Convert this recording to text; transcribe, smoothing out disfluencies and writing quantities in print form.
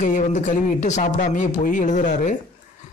கையை வந்து கழுவிட்டு சாப்பிடாமையே போய் எழுதுறாரு.